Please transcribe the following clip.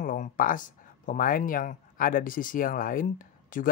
Long pass, pemain yang ada di sisi yang lain juga.